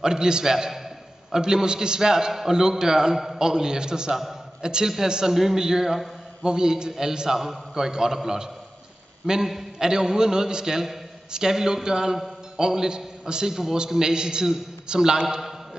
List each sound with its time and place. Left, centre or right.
0.0 s a man's voice: right
1.4 s a man's voice: right
4.1 s a man's voice: centre
4.6 s a man's voice: right
5.3 s a man's voice: centre; by 15.0 s right
15.2 s a man's voice: centre